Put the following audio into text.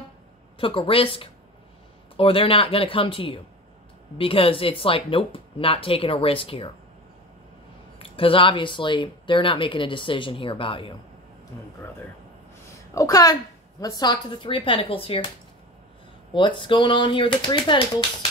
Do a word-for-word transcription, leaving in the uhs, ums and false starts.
Took a risk, or they're not gonna come to you. Because it's like, nope, not taking a risk here. 'Cause obviously, they're not making a decision here about you. Oh, brother. Okay, let's talk to the Three of Pentacles here. What's going on here with the Three of Pentacles?